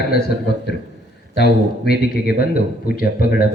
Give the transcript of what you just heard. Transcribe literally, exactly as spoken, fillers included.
ಸದ್ಭಕ್ತರು ತಾವು ವೇದಿಕೆಗೆ ಬಂದು ಪೂಜ್ಯ ಅಪ್ಪಗಳ.